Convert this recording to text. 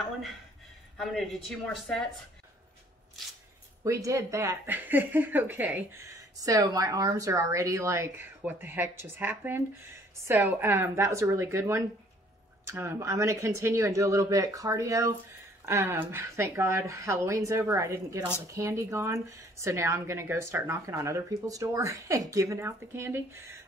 That one. I'm gonna do 2 more sets. We did that. Okay, so my arms are already like, what the heck just happened? So that was a really good one. I'm gonna continue and do a little bit cardio. Thank God Halloween's over. I didn't get all the candy gone. So now I'm gonna go start knocking on other people's door and giving out the candy.